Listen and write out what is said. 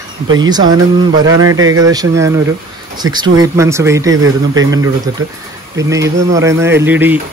അപ്പോൾ ഈ സാധനം വരാനായിട്ട് ഏകദേശം ഞാനൊരു 6 to 8 months wait ചെയ്തിരുന്നു പേയ്മെൻറ്റ് കൊടുത്തിട്ട്. പിന്നെ ഇതെന്ന് പറയുന്നത് LED.